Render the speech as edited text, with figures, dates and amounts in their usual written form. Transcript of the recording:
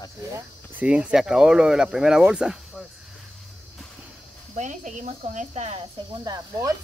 Sí, se acabó lo de la primera bolsa. Bueno, y seguimos con esta segunda bolsa.